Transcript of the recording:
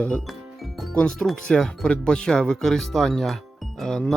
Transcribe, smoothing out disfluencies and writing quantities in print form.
Конструкція передбачає використання на